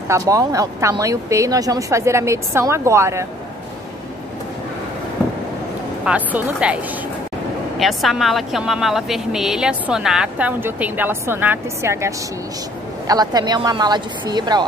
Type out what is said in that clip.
Tá bom? É o tamanho P e nós vamos fazer a medição agora. Passou no teste. Essa mala aqui é uma mala vermelha, Sonata, onde eu tenho dela Sonata e CHX. Ela também é uma mala de fibra, ó.